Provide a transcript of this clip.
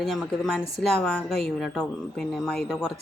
നമുക്കിത് മനസ്സിലാവാൻ കഴിയൂല കേട്ടോ. പിന്നെ മൈദ കുറച്ച്.